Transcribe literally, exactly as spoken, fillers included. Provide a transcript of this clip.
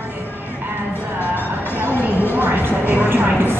As a, a felony warrant that they were trying to.